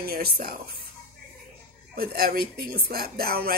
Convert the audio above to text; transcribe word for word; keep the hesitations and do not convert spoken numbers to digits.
Yourself with everything slapped down right.